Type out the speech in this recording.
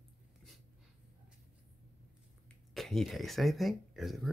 Can you taste anything? Is it?